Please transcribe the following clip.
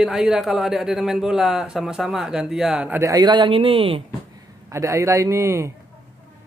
Aira kalau adik-adik main bola sama-sama gantian. Adik Aira yang ini. Adik Aira ini.